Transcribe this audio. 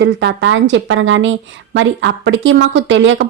తాత అని చెప్పాను. కానీ మరి అప్పటికీ మాకు తెలియక.